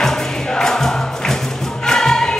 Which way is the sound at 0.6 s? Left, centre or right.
Centre.